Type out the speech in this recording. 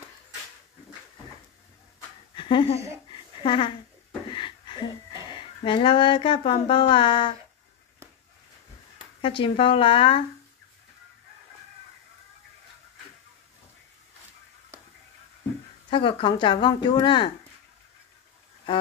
Mẹ lâu ơi, các bom bao à? Các chim bao lá. Thằng có không trả vong chú nè.